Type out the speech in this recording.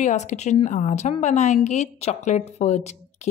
Priya's kitchen. आज हम बनाएंगे चॉकलेट फज।